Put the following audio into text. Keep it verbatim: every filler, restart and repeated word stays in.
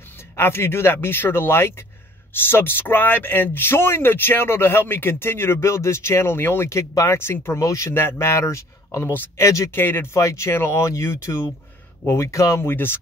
After you do that, be sure to like, subscribe, and join the channel to help me continue to build this channel, the only kickboxing promotion that matters, on the most educated fight channel on YouTube, where we come, we discuss.